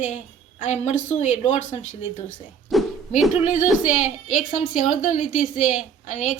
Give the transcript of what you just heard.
અને મરચું એ 1.5 ચમચી લીધું છે. મીઠું લીધું છે, 1 ચમચી હળદર લીધી છે અને 1